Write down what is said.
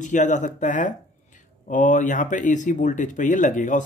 किया जा सकता है और यहाँ पे एसी वोल्टेज पे ये लगेगा।